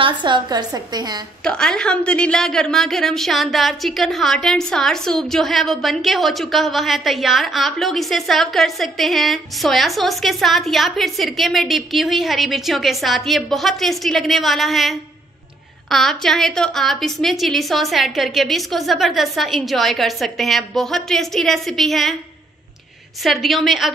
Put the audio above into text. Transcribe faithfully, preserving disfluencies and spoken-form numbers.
सर्व कर सकते हैं। तो अल्हम्दुलिल्लाह गर्मा गर्म शानदार chicken hot and sour soup जो है वो बनके हो चुका हुआ है तैयार। आप लोग इसे सर्व कर सकते हैं सोया सॉस के साथ या फिर सिरके में डिप की हुई हरी मिर्चियों के साथ। ये बहुत टेस्टी लगने वाला है। आप चाहें तो आप इसमें chilli sauce add करके भी इसको ज़बरदस्त सा इंजॉय कर सकते हैं। बहुत टेस्टी रेसिपी है। सर्दियों में।